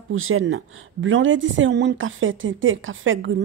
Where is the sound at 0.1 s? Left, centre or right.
Right.